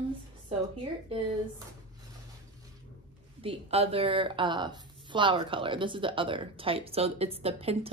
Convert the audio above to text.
So here is the other flower color. This is the other type. So it's the